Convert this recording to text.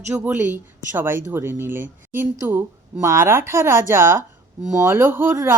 বলেই সবাই ধরে নিলে। কিন্তু মারাঠা রাজা মলহর।